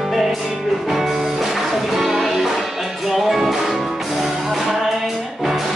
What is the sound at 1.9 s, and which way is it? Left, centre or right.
Music, centre.